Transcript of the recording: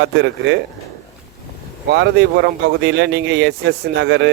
காத்திருக்கு. பாரதிபுரம் பகுதியில் நீங்கள் SS நகர்,